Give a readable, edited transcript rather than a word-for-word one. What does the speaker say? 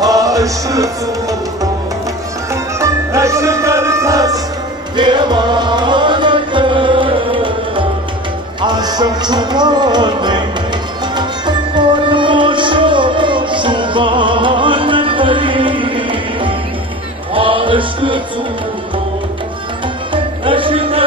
عشق ژوٗرُن رشک کٔرتھس دیوانہٕ۔ عاشق چھُ پانے پانہٕ شوٗبان۔ عشق ژوٗرُن۔